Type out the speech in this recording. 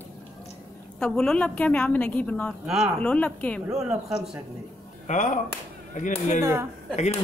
طب والقلة بكام يا عم نجيب النهارده؟ نعم. القلة بكام؟ القلة ب5 جنيه. آه، عجين كده. عجين.